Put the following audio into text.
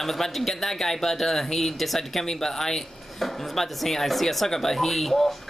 I was about to get that guy, but he decided to kill me, but I was about to say I see a sucker, but he...